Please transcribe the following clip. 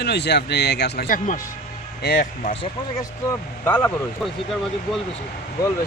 হয়েছে আপনি এই গাছ লাগাইছেন? এক মাস। এক মাস। এক মাসে গাছ তো বালা বড় হয়েছে। সেটার মধ্যে বল বেশি। বল।